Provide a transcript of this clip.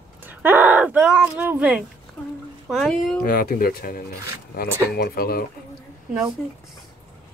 Ah, they're all moving. 1, 2. Yeah, I think there are 10 in there. I don't think one fell out. Nope. 6.